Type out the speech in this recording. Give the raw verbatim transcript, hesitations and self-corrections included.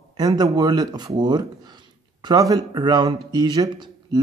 In the world of work, travel around Egypt.